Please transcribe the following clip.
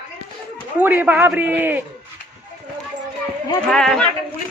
ওরে বাপরে। হ্যাঁ।